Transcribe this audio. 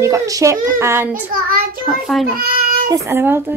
You got Chip and... Can't find one. Yes, Ella.